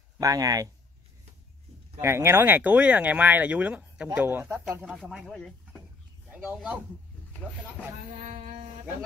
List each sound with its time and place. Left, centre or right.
0.2 s speech: right
2.0 s speech: right
6.3 s speech: right
7.4 s speech: centre